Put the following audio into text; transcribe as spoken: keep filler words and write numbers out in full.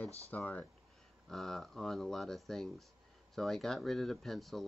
Start uh, on a lot of things. So I got rid of the pencil.